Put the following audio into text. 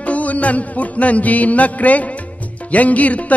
ನನ್ ಪುಟ್ ನಂಜಿ ನಕ್ರೆ ಹೆಂಗಿರ್ತ.